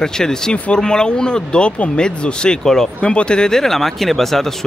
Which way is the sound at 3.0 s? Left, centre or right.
Left.